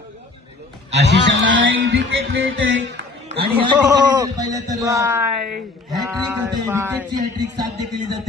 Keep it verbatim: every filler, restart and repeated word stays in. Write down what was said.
आशिषाला wicket मिळते आणि या ठिकाणी जर पाहिलं तर बाय. हॅट्रिक होते, विकेटची हॅट्रिक साध्य केली जाते.